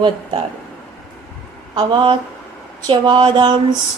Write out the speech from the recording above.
ಅವಾಚ್ಯವಾದಾಂಸ್.